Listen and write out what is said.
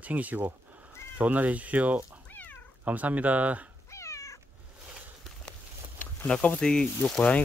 챙기시고 좋은 날 되십시오. 감사합니다. 아까부터 이 고양이.